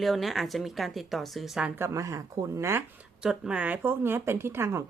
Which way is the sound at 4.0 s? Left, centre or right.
Right.